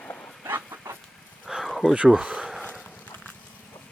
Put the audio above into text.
Хочу.